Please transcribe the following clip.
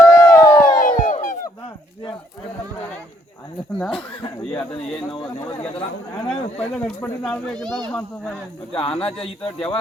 हे आता हे नवस घ्या त्याला. पहिलं गणपती नाव एकदाच माणसं. त्या अनाच्या इथं ठेवा.